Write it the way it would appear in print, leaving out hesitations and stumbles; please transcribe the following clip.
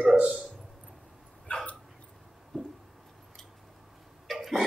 Address.